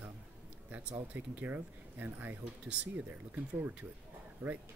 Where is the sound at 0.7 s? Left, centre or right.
Right.